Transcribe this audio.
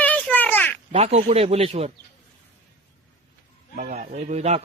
दाखव कुठे भुलेश्वर. बघा वैभवी दाखव.